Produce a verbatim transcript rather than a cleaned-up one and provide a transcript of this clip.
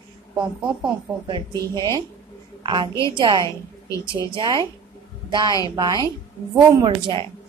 पोंपो पोंपो करती है, आगे जाए पीछे जाए, दाएं बाएं वो मुड़ जाए।